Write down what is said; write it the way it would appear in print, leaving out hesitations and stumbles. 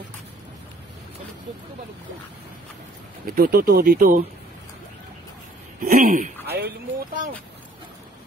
Balugdog to, balugdog. Ito, dito. Ayaw lumutang.